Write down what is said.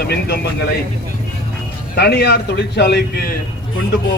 மின்கம்பங்களை தனியார் தொழிற்சாலைக்கு கொண்டு.